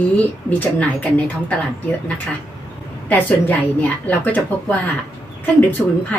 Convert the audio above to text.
นี้มีจำหน่ายกันในท้องตลาดเยอะนะคะ แต่ส่วนใหญ่เนี่ยเราก็จะพบว่าเครื่องดื่มสมุนไพร